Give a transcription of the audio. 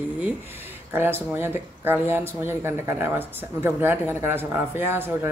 Kalian semuanya dengan keadaan, mudah-mudahan dengan keadaan sehat walafiat, selalu.